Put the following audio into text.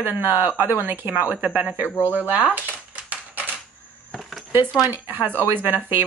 Than the other one they came out with, the Benefit Rollerlash. This one has always been a favorite.